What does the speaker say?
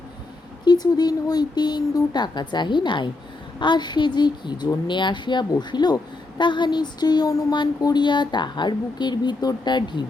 কিছুদিন হইতে ইন্দু টাকা চাহে নাই, আর সে যে কি জন্যে আসিয়া বসিল তাহা নিশ্চয়ই অনুমান করিয়া তাহার বুকের ভিতরটা ঢিপ।